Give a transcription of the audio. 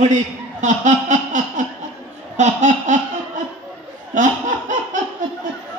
ನೋಡಿ.